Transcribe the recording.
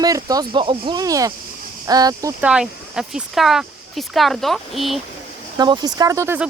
Myrtos, bo ogólnie tutaj Fiskardo i... No bo Fiskardo to jest